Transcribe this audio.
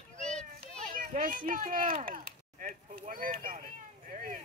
Yes, you can. And put one hand on it. There you